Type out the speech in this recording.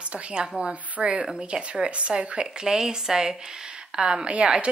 Stocking up more on fruit, and we get through it so quickly. So yeah, I